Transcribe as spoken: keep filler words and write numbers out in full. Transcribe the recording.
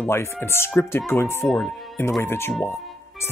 Life and script it going forward in the way that you want.